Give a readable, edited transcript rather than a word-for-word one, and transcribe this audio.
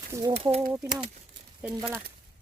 โอ้โหพี่น้อง เห็นบ่ล่ะ?